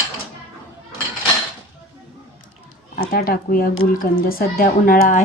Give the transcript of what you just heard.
आता टाकूया गुलकंद. सध्या उन्हाळा आहे.